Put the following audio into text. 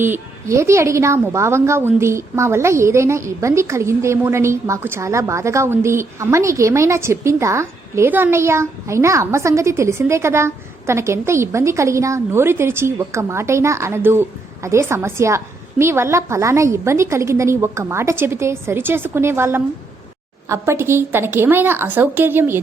ఏది అడిగినా ముభావంగా ఉంది. మా వల్ల ఏదైనా ఇబ్బంది కలిగిందేమోనని మాకు చాలా బాధగా ఉంది. అమ్మ నీకేమైనా చెప్పిందా? లేదు అన్నయ్య. అయినా అమ్మ సంగతి తెలిసిందే కదా. తనకెంత ఇబ్బంది కలిగినా నోరు తెరిచి ఒక్క మాటైనా అనదు. అదే సమస్య. మీ వల్ల ఫలానా ఇబ్బంది కలిగిందని ఒక్క మాట చెబితే సరిచేసుకునే వాళ్ళం. అప్పటికి తనకేమైనా అసౌకర్యం.